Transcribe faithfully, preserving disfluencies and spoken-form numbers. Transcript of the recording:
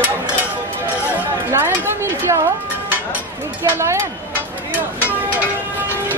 Lion तो मिर्चिया हो, मिर्चिया lion.